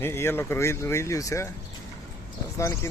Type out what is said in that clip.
ఇవాళ ఒక రీల్ చూసా, దానికి.